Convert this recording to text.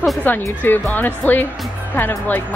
Focus on YouTube, honestly. It's kind of like